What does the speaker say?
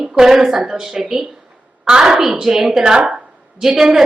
Kolanu Santosh Reddy, RP Jayantilal, Jitender.